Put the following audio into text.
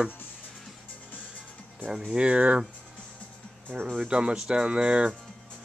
Down here. I haven't really done much down there.